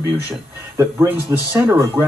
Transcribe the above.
That brings the center of gravity.